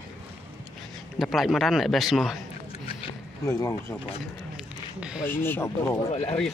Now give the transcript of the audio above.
Da plait madan le best mo. Nai lang sa plait. Sa bro.